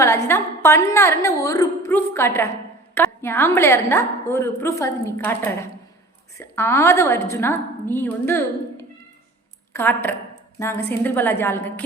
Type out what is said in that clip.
பாலாஜி தான் பண்ணாருன்னு ஒரு ப்ரூஃப் காட்டுற. நீ ஆம்பளையா இருந்தா ஒரு ப்ரூஃப் அது நீ காட்டுறடா. ஆதவ் அர்ஜுனா நீ வந்து காட்டுற. நாங்கள் செந்தில் பாலாஜி ஆளுங்க.